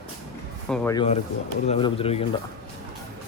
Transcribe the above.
നമുക്ക് വഴി മാറി പോവാം. അവരെ ഉപദ്രവിക്കണ്ട.